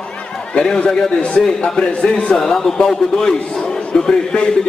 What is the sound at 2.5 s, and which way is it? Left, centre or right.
A man's voice, centre.